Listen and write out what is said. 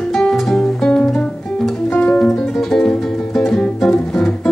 (no speech)